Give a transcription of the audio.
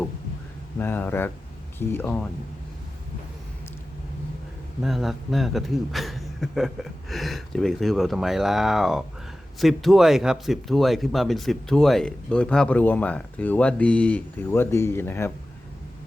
น่ารักขี้อ้อน น่ารักน่ากระทืบ จะไปกระทืบเราทำไมเล่า10ถ้วยครับ10ถ้วยขึ้นมาเป็น10ถ้วย โดยภาพรวมอ่ะถือว่าดีถือว่าดีนะครับ